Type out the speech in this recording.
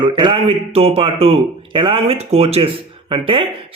Along with తో పాటు, along with coaches అంటే.